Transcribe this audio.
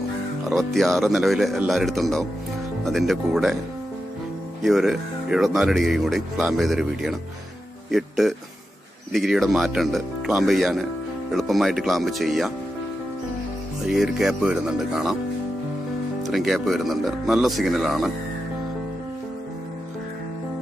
66 നിലവിൽ എല്ലാവരുടെ അടുത്തുണ്ടാവും. അതിന്റെ കൂടെ ഈ ഒരു 74 ഡിഗ്രിയും കൂടി ക്ലാമ്പ് ചെയ്തൊരു വീഡിയോ ആണ്. 8 ഡിഗ്രിയുടെ മാറ്റമുണ്ട്. ക്ലാമ്പ് ചെയ്യാൻ എളുപ്പമായിട്ട് ക്ലാമ്പ് ചെയ്യാം. ഈ ഒരു ക്യാപ്പ് വരുന്നുണ്ട്, കാണാം. ഇത്രയും ക്യാപ്പ് വരുന്നുണ്ട്. നല്ല സിഗ്നലാണ്.